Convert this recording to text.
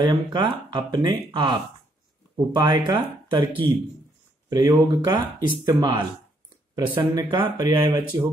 स्वयं का अपने आप, उपाय का तरकीब, प्रयोग का इस्तेमाल, प्रसन्न का पर्यायवाची हो।